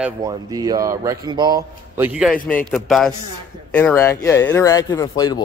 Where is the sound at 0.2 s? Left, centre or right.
Centre.